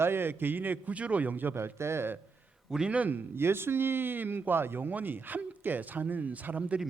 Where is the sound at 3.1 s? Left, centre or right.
Right.